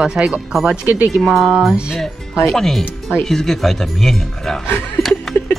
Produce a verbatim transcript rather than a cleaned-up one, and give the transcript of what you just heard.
最後カバーチケットいきます。で、はい、ここに日付書いたら見えへんから。